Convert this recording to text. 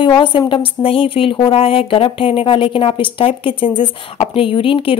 और सिम्टम्स नहीं फील हो रहा है गर्भ ठहरने का, लेकिन आप इस टाइप के चेंजेस अपने यूरिन के।